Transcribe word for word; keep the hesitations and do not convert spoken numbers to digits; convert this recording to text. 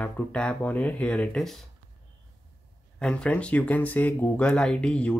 Have to tap on it. Here it is. And friends, you can say Google I D,